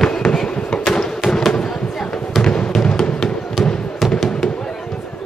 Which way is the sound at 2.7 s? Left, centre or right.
Left.